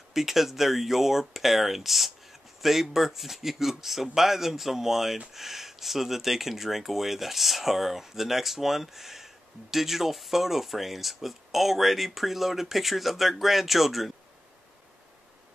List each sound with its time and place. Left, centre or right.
0.1 s speech: centre